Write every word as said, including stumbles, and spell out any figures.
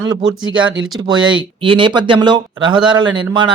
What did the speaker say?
పనులు పూర్తిగా నిలిచిపోయాయి. ఈ నేపథ్యంలో రహదారుల నిర్మాణ.